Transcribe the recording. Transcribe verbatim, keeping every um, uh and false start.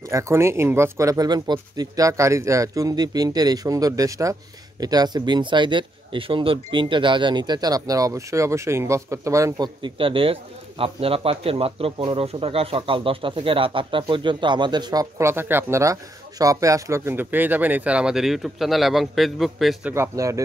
এখনই ইনবক্স করে ফেলবেন। প্রত্যেকটা কারি চুন্দি প্রিন্টের এই সুন্দর ড্রেসটা, এটা আছে বিন সাইজের। এই সুন্দর প্রিন্টটা যা যা নিতে চান আপনারা অবশ্যই অবশ্যই ইনবক্স করতে পারেন। প্রত্যেকটা ড্রেস আপনারা পাচ্ছেন মাত্র পনেরোশো টাকা। সকাল দশটা থেকে রাত আটটা পর্যন্ত আমাদের শপ খোলা থাকে, আপনারা শপে আসলেও কিন্তু পেয়ে যাবেন। এছাড়া আমাদের ইউটিউব চ্যানেল এবং ফেসবুক পেজ থেকে আপনারা।